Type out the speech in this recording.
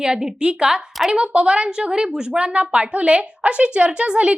आधी टीका आणि मग पवारांच्या घरी भुजबळांना पाठवले अशी चर्चा झाली.